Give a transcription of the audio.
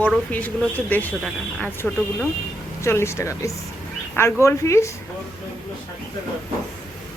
বড় ফিশগুলো হচ্ছে 150 টাকা, আর ছোটোগুলো 40 টাকা পিস। আর গোল ফিশ? 60 টাকা।